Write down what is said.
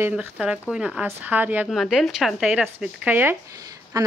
Духтарако, ина аз ҳар як модел чандтаи расцветкаяй.